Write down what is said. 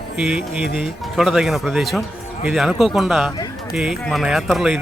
ఇది చూడదగిన ప్రదేశం. ఇది అనుకోకుండా ఈ మన యాత్రలో ఇది.